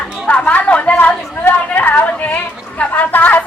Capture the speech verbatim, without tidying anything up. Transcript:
สามารถโหลดได้แล้วหนึ่งเรื่องนะคะวันนี้กับอาตา